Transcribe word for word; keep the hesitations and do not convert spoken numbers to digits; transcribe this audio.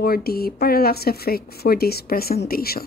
For the parallax effect for this presentation.